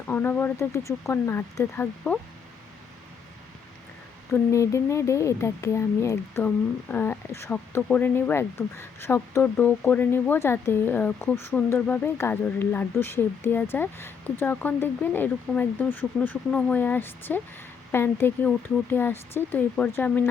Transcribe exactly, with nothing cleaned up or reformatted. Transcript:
অনবরত কিছুক্ষণ নাড়তে থাকবো। তো নেড়ে নেড়ে এটাকে আমি একদম শক্ত করে নেব, একদম শক্ত ডো করে নেব, যাতে খুব সুন্দরভাবে গাজরের লাড্ডু শেপ দেওয়া যায়। তো যখন দেখবেন এরকম একদম শুকনো শুকনো হয়ে আসছে, প্যান থেকে উঠে উঠে আসছে, তো এই পর্যায়ে আমি।